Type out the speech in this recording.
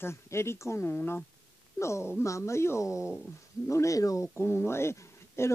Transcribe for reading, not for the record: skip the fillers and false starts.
Eri con uno. No, mamma, io non ero con uno, ero.